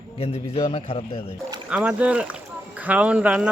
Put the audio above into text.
গেঞ্জি ভিজে অনেক খারাপ দেখা যায়। আমাদের খাওয়ান রান্না।